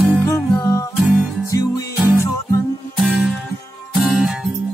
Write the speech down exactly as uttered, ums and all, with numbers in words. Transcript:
Phanga chiwi chot man.